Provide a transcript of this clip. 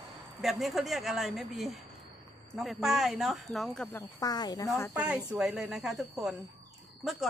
แบบนี้เขาเรียกอะไรแม่บี น้องป้ายเนาะ น้องกำลังป้ายนะคะ น้องป้ายสวยเลยนะคะ ทุกคน เมื่อก่อน